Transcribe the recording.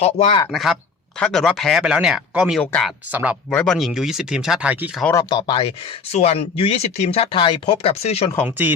ราะว่านะครับถ้าเกิดว่าแพ้ไปแล้วเนี่ยก็มีโอกาสสำหรับวอลเลย์บอลหญิงU20 ทีมชาติไทยที่เข้ารอบต่อไป ส่วน U20 ทีมชาติไทยพบกับซื่อชนของจีน